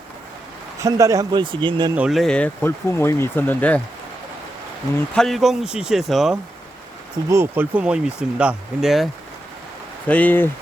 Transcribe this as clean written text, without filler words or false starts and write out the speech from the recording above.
한 달에 한 번씩 있는 원래의 골프 모임이 있었는데 80cc에서 부부 골프 모임이 있습니다. 근데 저희